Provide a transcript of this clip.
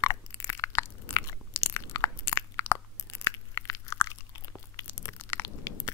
(no speech)